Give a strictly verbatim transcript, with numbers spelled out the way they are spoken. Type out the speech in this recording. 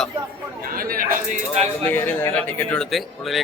കയറി നേരെ ടിക്കറ്റ് എടുത്ത് ഉള്ളിലേക്ക്.